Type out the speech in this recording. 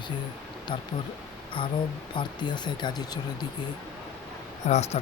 তারপর আরও বাড়তি আছে গাজীরচরের দিকে। রাস্তা।